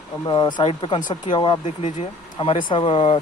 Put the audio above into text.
Side पे construct किया हुआ आप देख लीजिए। हमारे सब।